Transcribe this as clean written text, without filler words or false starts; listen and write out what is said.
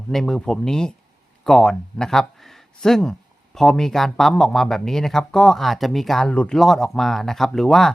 ในมือผมนี้ ก่อนนะครับ ซึ่งพอมีการปั๊มออกมาแบบนี้นะครับ ก็อาจจะมีการหลุดลอดออกมานะครับ หรือว่า